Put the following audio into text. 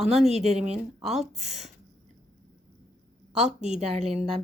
Ana liderimin alt liderlerinden.